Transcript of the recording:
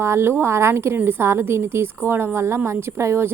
వాళ్ళు వారానికి 2 సార్లు దీన్ని తీసుకోవడం వల్ల మంచి ప్రయోజనం.